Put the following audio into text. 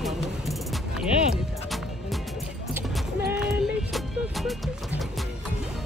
Yeah. Man, they took the freaking.